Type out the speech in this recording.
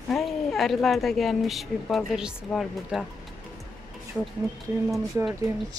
Ay, arılar da gelmiş. Bir bal arısı var burada. Çok mutluyum onu gördüğüm için.